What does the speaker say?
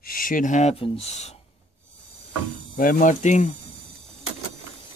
Shit happens. Right, Martin?